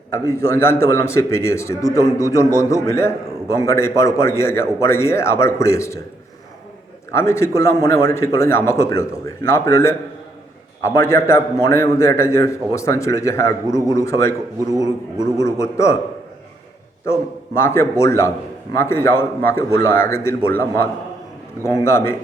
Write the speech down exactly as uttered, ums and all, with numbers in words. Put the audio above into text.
আমি জানতে পারলাম সে পেরিয়ে এসছে। দুজন দুজন বন্ধু মিলে গঙ্গাটা এপার ওপার গিয়ে ওপারে গিয়ে আবার ঘুরে এসছে। আমি ঠিক করলাম, মনে মনে ঠিক করলাম যে আমাকেও পেরোতে হবে। না পেরোলে আমার যে একটা মনের মধ্যে একটা যে অবস্থান ছিল যে হ্যাঁ, গুরু গুরু সবাই গুরু গুরু গুরু গুরু করতো। তো মাকে বললাম, মাকে যাওয়া মাকে বললাম, আগের দিন বললাম, মা গঙ্গা আমি।